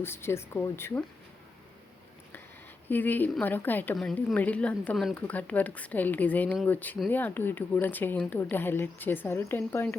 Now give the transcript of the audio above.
Use చేసుకోవచ్చు. ఇది మరొక ఐటమ్ అండి. మిడిల్లో అంతా మనకు cut work style designing వచ్చింది. అటు ఇటు కూడా చైన్ తోటి హైలైట్ చేశారు. 10.